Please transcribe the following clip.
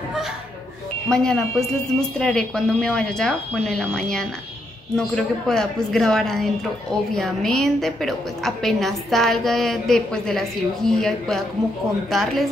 Mañana pues les mostraré cuando me vaya ya, bueno, en la mañana. No creo que pueda pues grabar adentro, obviamente, pero pues apenas salga de la cirugía y pueda como contarles.